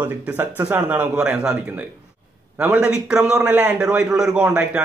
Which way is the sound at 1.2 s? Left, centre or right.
Centre.